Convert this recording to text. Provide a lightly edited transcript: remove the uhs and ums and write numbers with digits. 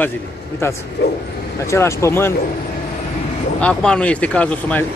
Zile. Uitați, același pământ. Acum nu este cazul să mai.